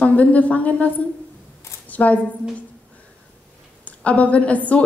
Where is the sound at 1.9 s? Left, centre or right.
Left.